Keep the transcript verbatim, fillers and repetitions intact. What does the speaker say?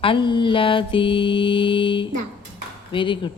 അല്ലദീ. Very good.